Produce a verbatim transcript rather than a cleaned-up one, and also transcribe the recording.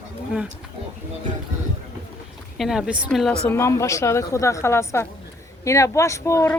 Yine bismillahından başladık, Xudo xalasa. Yine baş poğru.